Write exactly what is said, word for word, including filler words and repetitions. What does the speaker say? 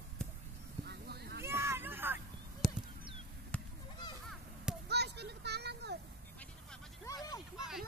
Guys, kena ketalang kot.